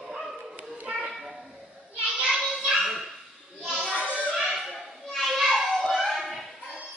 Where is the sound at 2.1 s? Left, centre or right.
Right.